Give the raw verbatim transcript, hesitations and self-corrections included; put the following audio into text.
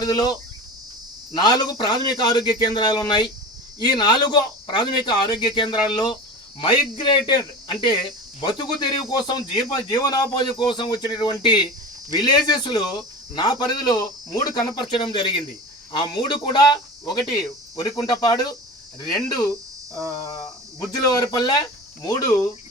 పరిధిలో నాలుగు ప్రాథమిక ఆరోగ్య కేంద్రాలు ఉన్నాయి. ఈ నాలుగు ప్రాథమిక ఆరోగ్య కేంద్రాల్లో మైగ్రేటెడ్ అంటే బతుకు తెరువు కోసం, జీవ జీవనోపాధి కోసం వచ్చినటువంటి విలేజెస్లో నా పరిధిలో మూడు కనపరచడం జరిగింది. ఆ మూడు కూడా ఒకటి వరికుంటపాడు, రెండు గుజ్జులవారిపల్లె, మూడు.